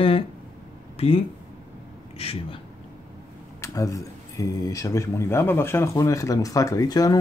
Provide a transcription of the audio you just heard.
ו-P 7. אז שווה 84, ועכשיו אנחנו נלכת לנוסחה הכללית שלנו.